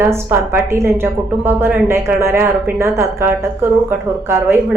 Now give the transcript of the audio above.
विलास पानपाटील यांच्या कुटुंबावर अन्याय करणाऱ्या आरोपींना तात्काळ अटक करून कठोर कारवाई होण्याची.